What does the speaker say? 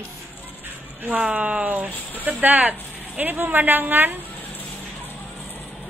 Wow, look at that. Ini pemandangan.